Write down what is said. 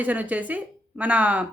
వచ్చేసి మన.